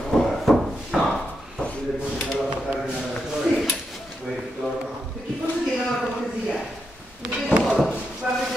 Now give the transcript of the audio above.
No. Quindi posso andare a portare in Sì. Poi ritorno. Perché posso chiedere una cortesia? Mi soldi, guarda.